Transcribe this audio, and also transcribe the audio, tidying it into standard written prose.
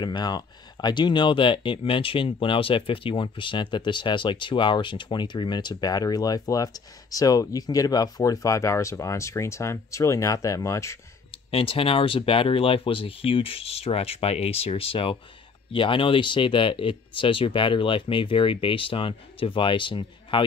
Amount. I do know that it mentioned when I was at 51% that this has like 2 hours and 23 minutes of battery life left. So you can get about 4 to 5 hours of on-screen time. It's really not that much. And 10 hours of battery life was a huge stretch by Acer. So yeah, I know they say that it says your battery life may vary based on device and how